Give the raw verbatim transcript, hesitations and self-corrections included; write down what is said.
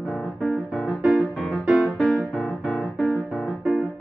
(no speech)